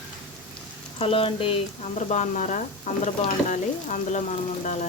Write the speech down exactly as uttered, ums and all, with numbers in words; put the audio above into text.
Hello అండి, అందరు బాగున్నారా? అందరు బాగుండాలి, అందులో మనం ఉండాలి.